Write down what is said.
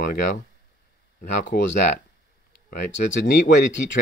Want to go? And how cool is that, right? So it's a neat way to teach.